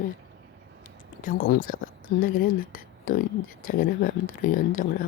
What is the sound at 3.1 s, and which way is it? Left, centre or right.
Speech, left.